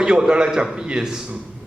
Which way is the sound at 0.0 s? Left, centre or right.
Centre.